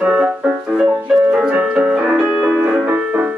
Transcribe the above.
(no speech)